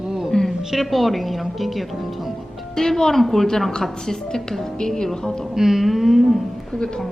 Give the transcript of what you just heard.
실버링이랑 끼기에도 괜찮은 것 같아. 실버랑 골드랑 같이 stack해서 끼기로 하더라고. 그게 다.